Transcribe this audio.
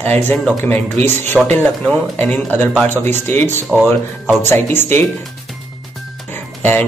Ads and documentaries shot in Lucknow and in other parts of the states or outside the state. And